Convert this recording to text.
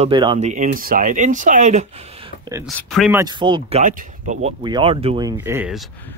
Bit on the inside. Inside, it's pretty much full gut, but what we are doing is